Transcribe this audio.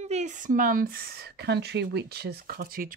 This month's Country Witches Cottage